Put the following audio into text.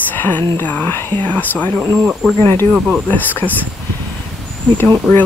And yeah, so I don't know what we're gonna do about this because we don't really.